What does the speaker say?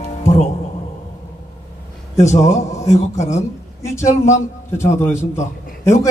바로 그래서 애국가는 1절만 제청하도록 하겠습니다. 애국가.